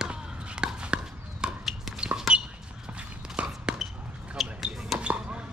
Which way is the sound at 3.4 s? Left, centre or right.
Right.